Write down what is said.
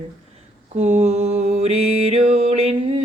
കൂരിരുളിൻ.